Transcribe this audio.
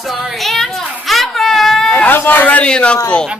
And ever. I'm already an uncle.